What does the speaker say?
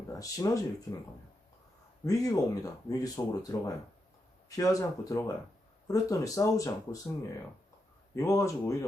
시너지 일으키는 거예요. 위기가 옵니다. 위기 속으로 들어가요. 피하지 않고 들어가요. 그랬더니 싸우지 않고 승리해요. 이거 가지고 오히려.